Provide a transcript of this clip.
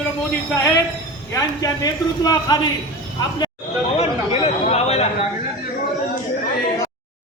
मोदी साहेब यांच्या नेतृत्वाखाली आपल्या.